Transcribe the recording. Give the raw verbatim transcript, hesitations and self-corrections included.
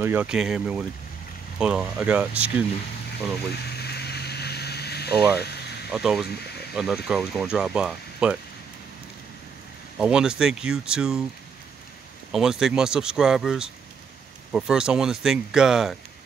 No, y'all can't hear me when it, hold on, I got, excuse me, hold on, wait. Oh, all right. I thought it was another car was gonna drive by, but I wanna thank YouTube. I wanna thank my subscribers. But first, I wanna thank God.